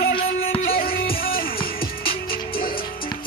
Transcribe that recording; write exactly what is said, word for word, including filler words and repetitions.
Like Rihanna.